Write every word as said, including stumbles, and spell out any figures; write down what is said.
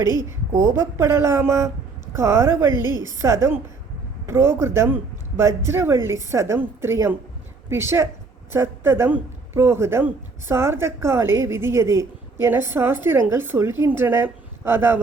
கோபப்படலாமா? காரவள்ளி சதம் புரோகிருதம் வஜ்ரவள்ளி சதம் த்ரியம் பிஷ சத்ததம் புரோகிதம் சார்த்தகாலே விதியதே என சாஸ்திரங்கள் சொல்கின்றன. அதாவது.